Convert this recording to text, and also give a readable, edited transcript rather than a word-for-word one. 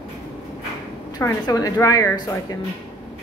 Trying to throw it in the dryer so I can